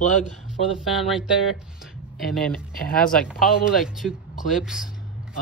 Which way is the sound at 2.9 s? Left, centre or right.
Left.